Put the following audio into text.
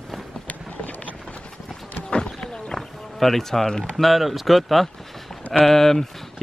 Very tiring. No, it was good that.